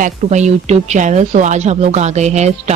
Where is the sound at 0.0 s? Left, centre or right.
Right.